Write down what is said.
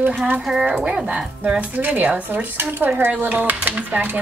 Have her wear that the rest of the video. So we're just going to put her little things back in.